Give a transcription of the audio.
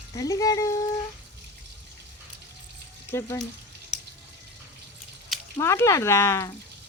తల్లిగాడు చెప్పండి, మాట్లాడరా.